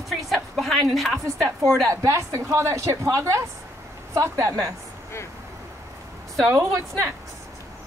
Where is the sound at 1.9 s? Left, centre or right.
Right.